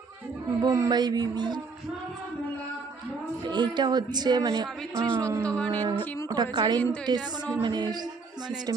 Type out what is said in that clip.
বোম্বাই বিবি। এইটা হচ্ছে মানে ওটা কারেন্টের মানে সিস্টেম।